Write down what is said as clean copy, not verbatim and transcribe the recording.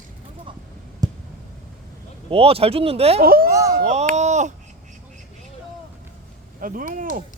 와, 잘 줬는데? 와. 야, 노영우.